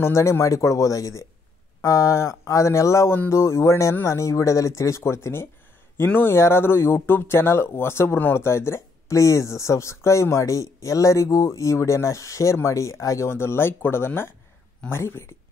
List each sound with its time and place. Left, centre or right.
0.0 s speech: left